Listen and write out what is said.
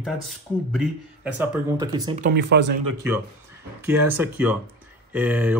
Tentar descobrir essa pergunta que sempre estão me fazendo aqui, ó. Que é essa aqui, ó. Eu